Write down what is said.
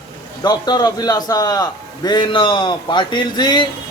Doctor अभिलाषा बेन Patil जी।